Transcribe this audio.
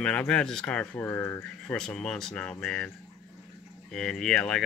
Man, I've had this car for some months now, man. And yeah, like